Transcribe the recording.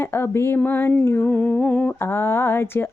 Abhimanyu આજ.